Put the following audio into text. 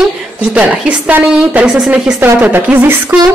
takže to je nachystaný, tady jsem si nechystala, to je taky z Jysku.